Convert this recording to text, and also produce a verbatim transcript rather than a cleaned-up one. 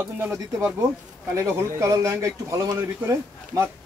আমরা দিতে পারবো, কারণ এটা হলুদ কালার লেহেঙ্গা একটু ভালো মানের ভিতরে। মাত্র।